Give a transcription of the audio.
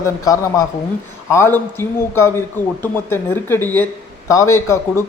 காரணமாகவும் ஆளும் திமுகவிற்கு ஒட்டுமொத்த நெருக்கடியை தவெக.